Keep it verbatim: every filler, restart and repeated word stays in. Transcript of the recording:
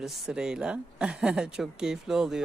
Sırayla. Çok keyifli oluyor.